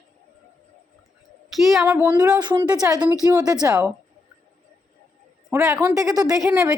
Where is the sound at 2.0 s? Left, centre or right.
Centre.